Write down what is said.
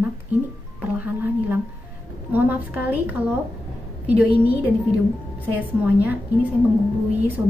Ini perlahan-lahan hilang. Mohon maaf sekali kalau video ini dan video saya semuanya ini saya menggurui. So.